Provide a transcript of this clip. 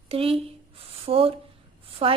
3, 4, 5.